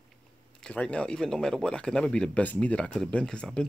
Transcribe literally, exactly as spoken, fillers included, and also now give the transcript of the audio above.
'Cause right now, even no matter what, I could never be the best me that I could have been, 'cause I've been